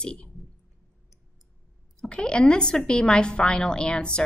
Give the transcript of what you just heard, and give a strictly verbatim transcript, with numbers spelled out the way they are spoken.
C. Okay, and this would be my final answer.